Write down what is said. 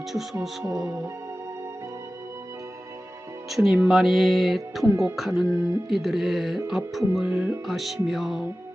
주소서. 주님만이 통곡하는 이들의 아픔을 아시며